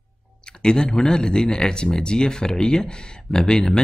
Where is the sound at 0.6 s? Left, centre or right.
Left.